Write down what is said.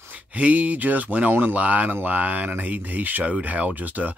He just went on and lying and lying, and he showed how just a